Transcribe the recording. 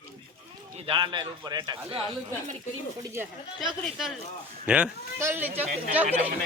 એ ધાણા ઉપર એટાક. ચોકડી તલની. હે? તલની ચોકડી. ચોકડી.